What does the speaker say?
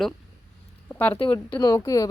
പറത്തി വിട്ടിട്ട് നോക്കുക.